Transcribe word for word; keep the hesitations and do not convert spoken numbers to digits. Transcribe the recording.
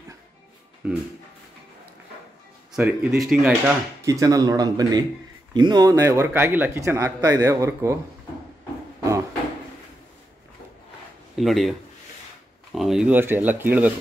ಹ್ಞೂ ಸರಿ, ಇದಿಷ್ಟು ಹಿಂಗೆ ಆಯಿತಾ. ಕಿಚನಲ್ಲಿ ನೋಡೋಣ ಬನ್ನಿ. ಇನ್ನೂ ನ ವರ್ಕ್ ಆಗಿಲ್ಲ, ಕಿಚನ್ ಆಗ್ತಾಯಿದೆ ವರ್ಕು. ಹಾಂ, ಇಲ್ಲಿ ನೋಡಿ, ಇದು ಅಷ್ಟೇ, ಎಲ್ಲ ಕೀಳಬೇಕು.